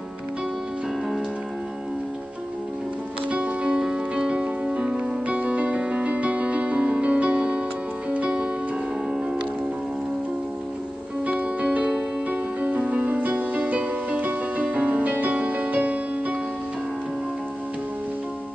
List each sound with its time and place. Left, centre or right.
3.3 s music: right
3.7 s music: centre
11.2 s music: right